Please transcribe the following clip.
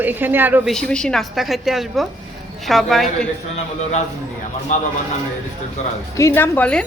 এখানে আরো বেশি বেশি নাস্তা খাইতে আসবো সবাই। রেস্টুরেন্ট নাম হলো রাজনী, আমার মা বাবার নামে রেস্টুরেন্ট করা হয়েছে। কি নাম বলেন?